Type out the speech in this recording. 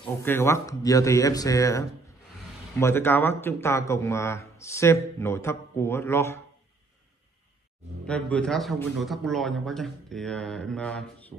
Ok các bác, giờ thì em sẽ mời tất cả các bác chúng ta cùng xem nội thất của loa. Đây vừa tháo xong cái nội thất của loa nha các bác nha. Thì em xuống.